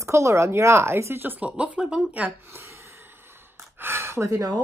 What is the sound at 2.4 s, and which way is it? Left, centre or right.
Gasp, right.